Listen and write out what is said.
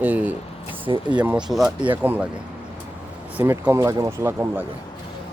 এই ইয়ে মশলা ইয়ে কম লাগে, সিমেন্ট কম লাগে, মশলা কম লাগে।